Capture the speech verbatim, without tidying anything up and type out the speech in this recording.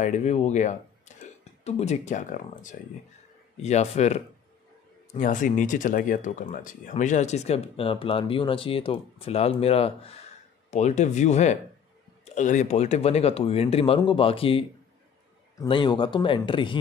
Sideway हो गया तो मुझे क्या करना चाहिए, या फिर यहाँ से नीचे चला गया तो करना चाहिए। हमेशा हर चीज़ का प्लान भी होना चाहिए। तो फ़िलहाल मेरा पॉजिटिव व्यू है, अगर ये पॉजिटिव बनेगा तो एंट्री मारूंगा, बाकी नहीं होगा तो मैं एंट्री ही।